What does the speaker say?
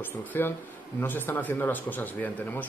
Construcción no se están haciendo las cosas bien. Tenemos